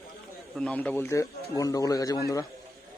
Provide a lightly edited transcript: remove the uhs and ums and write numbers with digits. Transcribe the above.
তো নামটা বলতে গন্ডগোল হয়ে গেছে বন্ধুরা।